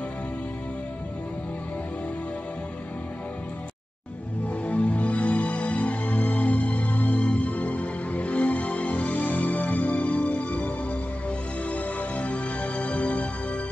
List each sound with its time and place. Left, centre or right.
4.5 s music: left